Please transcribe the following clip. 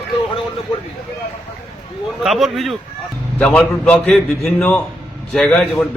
কাপড় ভিজুক। জামালপুর ব্লকে বিভিন্ন জায়গায় যেমন।